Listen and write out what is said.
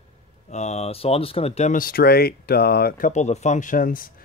So I'm just going to demonstrate a couple of the functions.